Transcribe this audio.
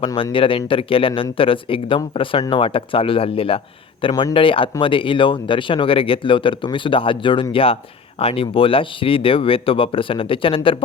पण मंदिरात एंटर केल्यानंतरच एकदम प्रसन्न वाटक चालू झालेला. तर मंडळी, आतमध्ये इलो, दर्शन वगैरे घेतलं, तर तुम्ही सुद्धा हात जोडून घ्या आणि बोला श्रीदेव वेतोबा प्रसन्न. त्याच्यानंतर.